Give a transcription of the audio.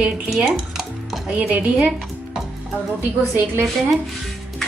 Plate लिया है और ये रेडी है। अब रोटी को सेक लेते हैं।